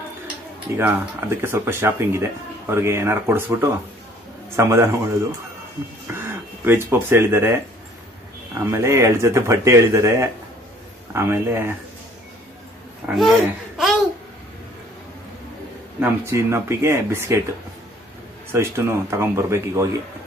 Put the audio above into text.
ಈಗ ಅದಕ್ಕೆ ಸ್ವಲ್ಪ ಶಾಪಿಂಗ್ ಇದೆ, ಅವ್ರಿಗೆ ಏನಾರು ಕೊಡಿಸ್ಬಿಟ್ಟು ಸಮಾಧಾನ ಮಾಡೋದು. ವೆಜ್ ಪಪ್ಸ್ ಹೇಳಿದ್ದಾರೆ, ಆಮೇಲೆ ಎರಡು ಜೊತೆ ಬಟ್ಟೆ ಹೇಳಿದ್ದಾರೆ, ಆಮೇಲೆ ಹಂಗೆ ನಮ್ಮ ಚಿನ್ನಪ್ಪಿಗೆ ಬಿಸ್ಕೆಟ್. ಸೊ ಇಷ್ಟನ್ನು ತಗೊಂಬರ್ಬೇಕು ಈಗ ಹೋಗಿ.